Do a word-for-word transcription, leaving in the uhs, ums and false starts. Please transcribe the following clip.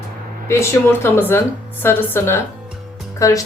beş yumurtamızın sarısını karıştırıyoruz.